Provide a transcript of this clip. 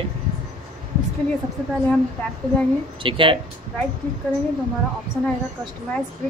इसके लिए सबसे पहले हम टैब पे जाएंगे, ठीक है, राइट क्लिक करेंगे तो हमारा ऑप्शन आएगा कस्टमाइज।